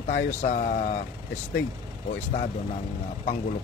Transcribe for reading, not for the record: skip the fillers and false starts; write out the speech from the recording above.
Tayo sa state o estado ng Panghulo.